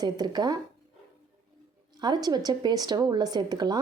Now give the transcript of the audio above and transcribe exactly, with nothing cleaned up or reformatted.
சேர்த்துருக்கேன். அரைச்சி வச்ச பேஸ்ட்டவை உள்ளே சேர்த்துக்கலாம்.